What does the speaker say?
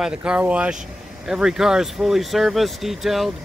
By the car wash. Every car is fully serviced, detailed.